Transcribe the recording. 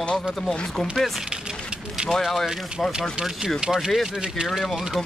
Måned som heter Månedens kompis. Nå har jeg og Jørgen snart smurt 20 par ski, så hvis ikke vi blir månedens kompis.